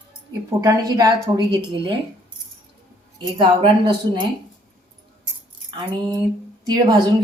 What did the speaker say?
ही फुटाण्याची डाळ थोडी घेतलेली आहे. हे गावरान लसूण आहे आणि तीळ भाजून.